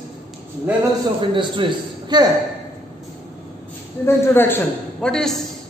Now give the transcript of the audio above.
Levels of industries. Okay. In the introduction, what is